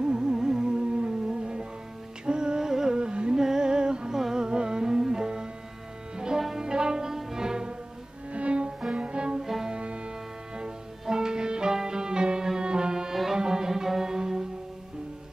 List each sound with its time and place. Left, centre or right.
0.0 s music: right
0.7 s music: right
3.0 s music: right
3.3 s music: centre
4.1 s music: centre
4.5 s music: right
8.3 s music: right
9.4 s music: centre
9.7 s music: right
10.6 s music: right
13.1 s violin: centre
13.4 s music: right